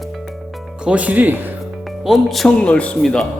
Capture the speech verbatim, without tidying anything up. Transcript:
거실이 엄청 넓습니다.